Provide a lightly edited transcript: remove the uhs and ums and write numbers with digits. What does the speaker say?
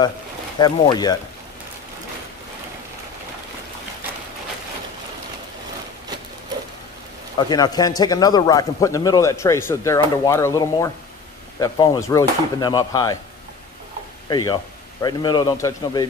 have more yet. Okay, now Ken, take another rock and put in the middle of that tray so that they're underwater a little more. That foam is really keeping them up high. There you go. Right in the middle, don't touch no baby.